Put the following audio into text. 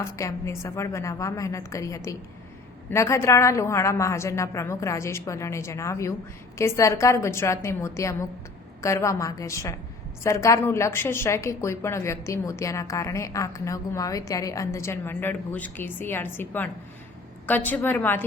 કેમ્પને સફળ બનાવવા મહેનત કરી હતી. નખત્રાણા લોહાણા મહાજનના પ્રમુખ રાજેશ પલણે જણાવ્યું કે સરકાર ગુજરાતને મોતિયા મુક્ત કરવા માગે છે. સરકારનું લક્ષ્ય છે કે કોઈપણ વ્યક્તિ મોતિયાના કારણે આંખ ન ગુમાવે, ત્યારે અંધજન મંડળ ભુજ કેસીઆરસી પણ કચ્છભરમાંથી.